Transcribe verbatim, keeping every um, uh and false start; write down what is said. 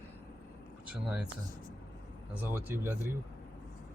Починається заготівля дрів.